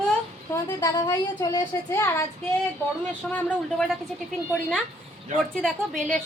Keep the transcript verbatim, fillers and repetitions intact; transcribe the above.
তোমাদের দাদাভাইও চলে এসেছে। আর আজকে গরমের সময় আমরা উল্টোপাল্টা কিছু টিফিন করি না, করছি দেখো বেলের।